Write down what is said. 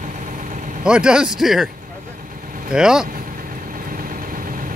Oh, it does steer. Yeah.